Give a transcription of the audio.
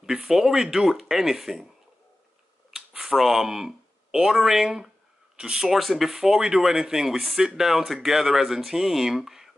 Before we do anything, from ordering to sourcing, before we do anything, we sit down together as a team.